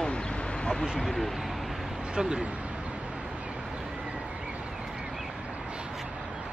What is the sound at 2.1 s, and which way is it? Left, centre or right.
Speech, right.